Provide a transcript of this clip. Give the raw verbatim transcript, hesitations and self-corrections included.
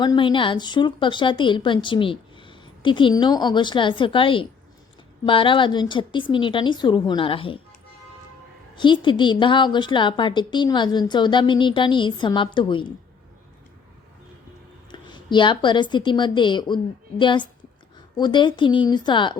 महिन्यात शुक्ल पक्षातील पंचमी तिथी नऊ ऑगस्टला सकाळी बारा वाजून छत्तीस मिनिटांनी सुरू होणार आहे. ही स्थिती दहा ऑगस्टला पहाटे तीन वाजून चौदा मिनिटांनी समाप्त होईल. या परिस्थितीमध्ये उद्या उदयतिथीनुसार.